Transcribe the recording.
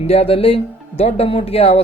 ಇಂಡಿಯಾದಲ್ಲಿ ದೊಡ್ಡ ಅಮೌಂಟ್ಗೆ.